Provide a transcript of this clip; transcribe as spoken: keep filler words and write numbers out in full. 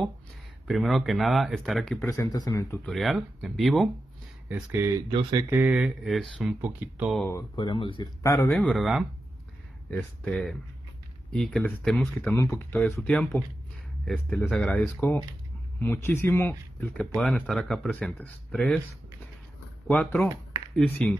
Primero que nada, estar aquí presentes en el tutorial en vivo. Es que yo sé que es un poquito, podríamos decir, tarde, ¿verdad? Este, y que les estemos quitando un poquito de su tiempo. Este, les agradezco muchísimo el que puedan estar acá presentes. tres, cuatro y cinco.